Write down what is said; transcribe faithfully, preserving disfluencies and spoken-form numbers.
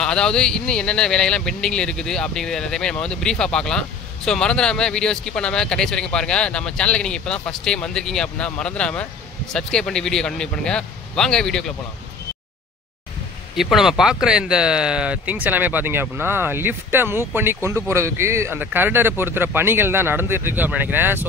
அதாவது இன்னும் என்னென்ன வேலையெல்லாம் பெண்டிங்கில் இருக்குது அப்படிங்கிறது எல்லாத்தையுமே நம்ம வந்து ப்ரீஃபாக பார்க்கலாம். ஸோ மறந்துடாமல் வீடியோ ஸ்கிப் பண்ணாமல் கடைசி வரைக்கும் பாருங்கள். நம்ம சேனலுக்கு நீங்கள் இப்போ தான் ஃபஸ்ட் டைம் வந்திருக்கீங்க அப்படின்னா மறந்துடாமல் சப்ஸ்கிரைப் பண்ணி வீடியோ கண்டினியூ பண்ணுங்கள். வாங்க வீடியோக்குள்ளே போகலாம். இப்போ நம்ம பார்க்குற இந்த திங்ஸ் எல்லாமே பார்த்தீங்க அப்படின்னா லிஃப்ட்டை மூவ் பண்ணி கொண்டு போகிறதுக்கு அந்த கரடரை பொறுத்துற பணிகள் தான் நடந்துட்டு இருக்கு அப்படின்னு நினைக்கிறேன். ஸோ.